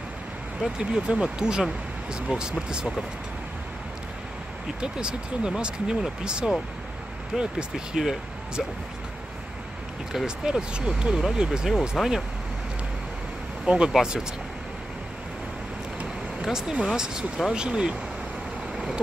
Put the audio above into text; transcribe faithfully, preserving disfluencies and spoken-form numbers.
Brat je bio veoma tužan zbog smrti svoga brata. I tada je Sveti Jovan Damaskin njemu napisao prelepe stihire za umrlog. I kada je starac čuo to da uradio bez njegovog znanja, on ga odbacio od sebe. Kasnije monasi su tražili da to